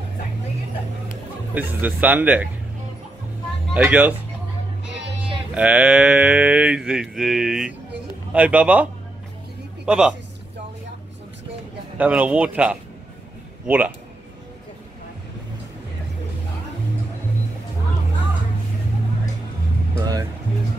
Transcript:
This is the sun deck. Hey girls. Hey ZZ. Hey Bubba. Bubba. Having a water. Water. So.